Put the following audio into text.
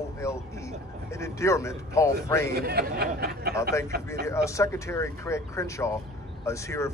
An endearment, Paul Fraim. Thank you for being here. Secretary Craig Crenshaw is here.